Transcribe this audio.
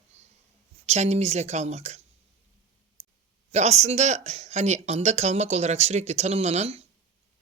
Kendimizle kalmak. Ve aslında hani anda kalmak olarak sürekli tanımlanan